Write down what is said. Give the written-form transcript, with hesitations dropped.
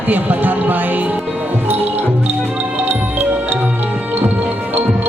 เตรียมประทัดไว้